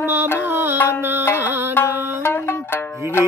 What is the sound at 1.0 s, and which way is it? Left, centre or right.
Music, right.